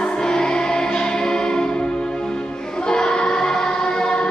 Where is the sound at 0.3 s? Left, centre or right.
Centre.